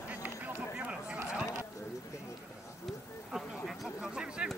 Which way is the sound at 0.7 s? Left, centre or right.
Right.